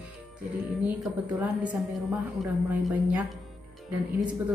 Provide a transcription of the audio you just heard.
Jadi ini kebetulan di samping rumah udah mulai banyak, dan ini sebetulnya.